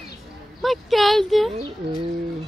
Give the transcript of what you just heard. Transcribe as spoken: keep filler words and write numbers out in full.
Bak geldi.